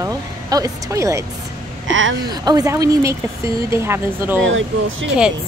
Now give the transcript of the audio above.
Oh, it's toilets. Oh, is that when you make the food? They have those little kits.